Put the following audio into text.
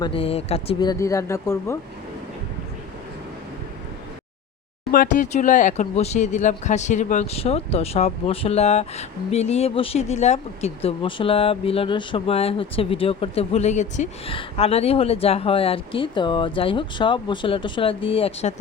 মানে কাচ্চি বিরিয়ানি রান্না করব। মাটির চুলায় এখন বসিয়ে দিলাম খাসির মাংস। তো সব মশলা মিলিয়ে বসিয়ে দিলাম, কিন্তু মশলা মিলানোর সময় হচ্ছে ভিডিও করতে ভুলে গেছি, আনারি হলে যা হয় আর কি। তো যাই হোক, সব মশলা টশলা দিয়ে একসাথে।